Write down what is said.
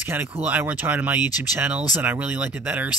Kind of cool. I worked hard on my YouTube channels, and I really liked it better.